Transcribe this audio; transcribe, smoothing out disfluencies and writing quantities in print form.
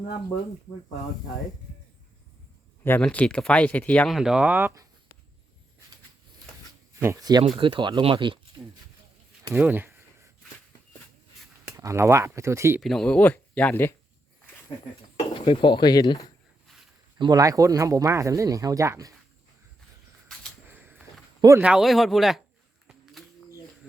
นำเบิ่งมันไปเอาไส อย่ามันขีดกับไฟใส่เถียงหั่นดอก นี่เสียมก็คือถอดลงมาพี่ อยู่นี่ อาละวาดไปทั่วที่พี่น้องเอ้ย โอ้ย ย่านเด้ เคยเพาะเคยเห็น ทำบ่หลายคน ทำบ่มาซำนี้นี่ เฮาย่าน พู้นเฒ่าเอ้ย ฮอดพู้นแหละ